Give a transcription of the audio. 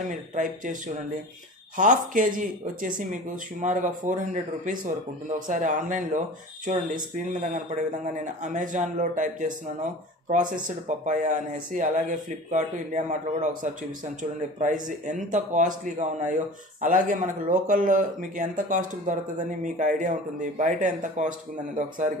మీరు టైప్ చేసి చూడండి. హాఫ్ కేజీ వచ్చేసి మీకు సుమారుగా 400 రూపీస్ వరకు ఉంటుంది. ఒకసారి ఆన్లైన్లో చూడండి, స్క్రీన్ మీద కనపడే విధంగా నేను అమెజాన్లో టైప్ చేస్తున్నాను ప్రాసెస్డ్ పప్పాయ అనేసి. అలాగే ఫ్లిప్కార్ట్, ఇండియా మార్ట్లో కూడా ఒకసారి చూపిస్తాను చూడండి ప్రైస్ ఎంత కాస్ట్లీగా ఉన్నాయో. అలాగే మనకు లోకల్లో మీకు ఎంత కాస్ట్కి దొరుకుతుందని మీకు ఐడియా ఉంటుంది, బయట ఎంత కాస్ట్ ఉందనేది ఒకసారి.